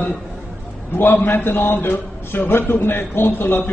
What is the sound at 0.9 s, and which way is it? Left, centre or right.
A man's voice, left.